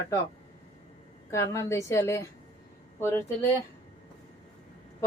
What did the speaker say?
കേട്ടോ. കാരണം എന്താ വെച്ചാൽ ഓരോരുത്തർ.